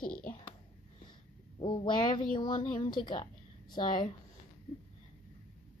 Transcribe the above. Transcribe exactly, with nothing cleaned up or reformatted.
Here. Or wherever you want him to go. So.